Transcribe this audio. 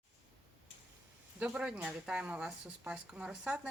Доброго дня, вітаємо вас у Спаському розсаднику.